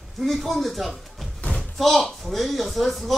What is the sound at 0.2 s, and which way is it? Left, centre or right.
Speech, centre.